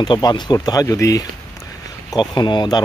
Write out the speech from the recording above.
তো পাঞ্চ করতে হয় যদি কখনো।